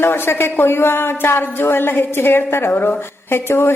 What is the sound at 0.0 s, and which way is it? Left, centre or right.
Speech, left.